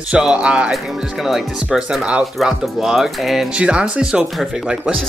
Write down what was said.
So I think I'm just gonna like disperse them out throughout the vlog. And she's honestly so perfect. Like, let's just